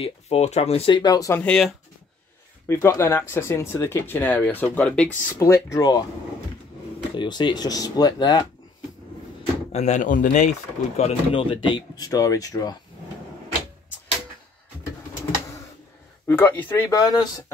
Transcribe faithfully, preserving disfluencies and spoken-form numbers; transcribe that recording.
Four travelling seat belts on here. We've got then access into the kitchen area, so we've got a big split drawer. So you'll see it's just split there. And then underneath, we've got another deep storage drawer. We've got your three burners.